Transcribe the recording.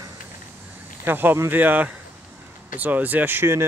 Hier haben wir also sehr schöne